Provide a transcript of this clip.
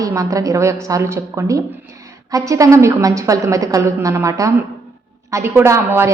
ఈ మంత్రాన్ని 21 సార్లు చెప్పుకోండి. ఖచ్చితంగా మీకు మంచి ఫలితం అయితే కలుగుతుందన్నమాట. అది కూడా అమ్మవారి.